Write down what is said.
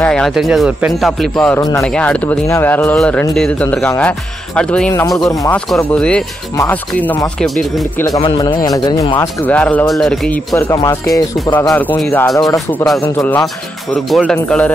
எனக்கு தெரிஞ்சு அது ஒரு பென்டாப் லிப்பாக வரும்னு நினைக்கிறேன். அடுத்து பார்த்தீங்கன்னா வேறு லெவலில் ரெண்டு இது தந்திருக்காங்க. அடுத்து பார்த்தீங்கன்னா நம்மளுக்கு ஒரு மாஸ்க் வரப்போகுது. மாஸ்க்கு, இந்த மாஸ்க் எப்படி இருக்குன்னு கீழே கமெண்ட் பண்ணுங்கள். எனக்கு தெரிஞ்சு மாஸ்க் வேறு லெவலில் இருக்குது. இப்போ இருக்க மாஸ்க்கே சூப்பராக தான் இருக்கும். இது அதை விட சூப்பராக இருக்குன்னு சொல்லலாம். ஒரு கோல்டன் கலர்.